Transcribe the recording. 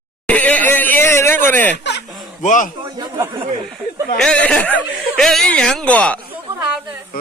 เอ๊ะ เอ๊ะ เอ๊ะ นั่นก่อนเนี่ย บ่ เอ๊ะ เอ๊ะ อีหยังก่อ